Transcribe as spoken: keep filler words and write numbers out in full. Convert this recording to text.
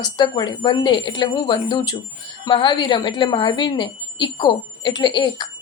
મસ્તક વડે, વંદે એટલે હું વંદું છું, મહાવીરમ એટલે મહાવીરને, ઇકો એટલે એક.